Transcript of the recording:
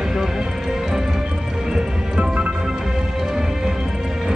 Дэгъу.